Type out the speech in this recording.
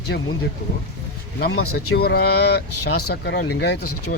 ಹೆಜ್ಜೆ ಮುಂದಿಟ್ಟು ನಮ್ಮ ಸಚಿವರ, ಶಾಸಕರ, ಲಿಂಗಾಯತ ಸಚಿವ.